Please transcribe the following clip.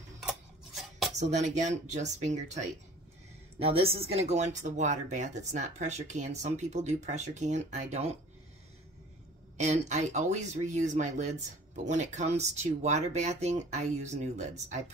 So then again, just finger tight. Now this is going to go into the water bath. It's not pressure can. Some people do pressure can. I don't. And I always reuse my lids, but when it comes to water bathing, I use new lids. I